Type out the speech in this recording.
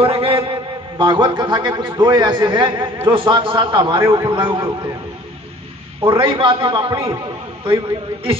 के भागवत कथा के कुछ दोहे ऐसे हैं जो साक्षात हमारे ऊपर लागू होते हैं। और रही बात अब अपनी, तो इस।